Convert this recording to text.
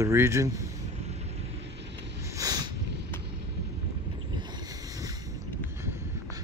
The region.